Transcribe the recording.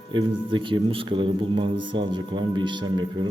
Evinizdeki muskaları bulmanızı sağlayacak olan bir işlem yapıyorum.